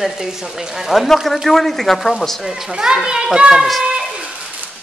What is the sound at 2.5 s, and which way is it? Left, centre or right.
Speech, centre.